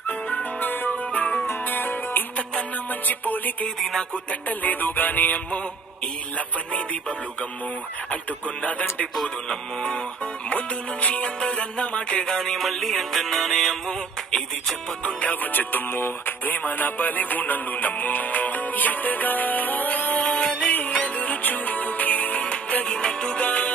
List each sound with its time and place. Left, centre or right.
0.1 s music: left
6.3 s music: left
9.5 s music: centre
12.4 s music: centre
15.1 s music: left